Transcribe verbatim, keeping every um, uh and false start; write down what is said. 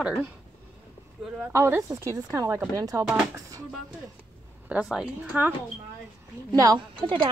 Oh, this is cute. It's kind of like a bento box. What about this? But that's like, huh? No, put it down.